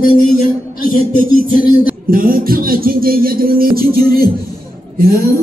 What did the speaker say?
ནས་ཡ་ཨ་ཤ་བདེ་སྐྱིད་ཚེ་རིང་དང་ཟླ་བ་ཁ་བ་ཅན་གྱི་ཡ་ལྗོངས་ནས་ཆུང་ཆུང་རེད། ཡ།